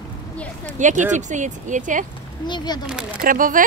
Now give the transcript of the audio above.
Nie, ten. Jakie chipsy jecie? Nie wiadomo jak. Krabowe?